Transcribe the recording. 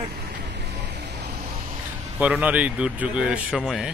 করোনার এই দুর্যোগের সময়ে।